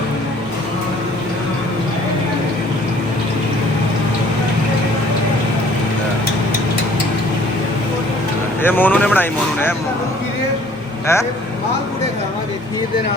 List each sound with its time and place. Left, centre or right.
8.6 s speech: centre
11.0 s speech: centre